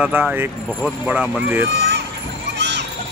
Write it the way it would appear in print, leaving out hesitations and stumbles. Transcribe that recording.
था एक बहुत बड़ा मंदिर।